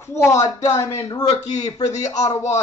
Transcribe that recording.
Quad diamond rookie for the Ottawa